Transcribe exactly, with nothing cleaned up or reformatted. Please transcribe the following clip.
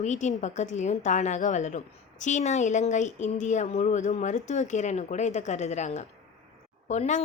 வீட்டின் பக்கத்துலேயும் தானாக வளரும். சீனா, இலங்கை, இந்தியா முழுவதும் மருத்துவ கீரைன்னு கூட இதை கருதுறாங்க. பொன்னாங்க.